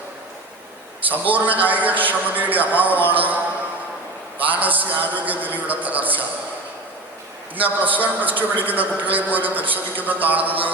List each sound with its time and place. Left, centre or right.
1.3 s a man's voice: right
7.5 s a man's voice: right